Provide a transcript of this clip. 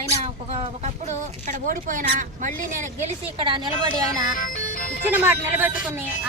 ఆయన ఒకప్పుడు ఇక్కడ ఓడిపోయినా మళ్ళీ నేను గెలిచి ఇక్కడ నిలబడి ఆయన ఇచ్చిన మాట నిలబెట్టుకుని.